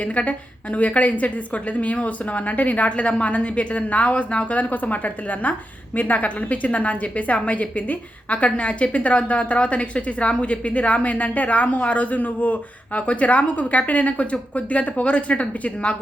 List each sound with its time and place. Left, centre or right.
0.0 s speech: left